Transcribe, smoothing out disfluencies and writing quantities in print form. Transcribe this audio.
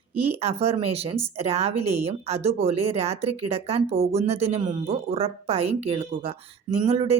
ഈ അഫർമേഷൻസ് രാവിലെയും അതുപോലെ രാത്രി കിടക്കാൻ പോകുന്നതിന് മുമ്പ് ഉറപ്പായും കേൾക്കുക. നിങ്ങളുടെ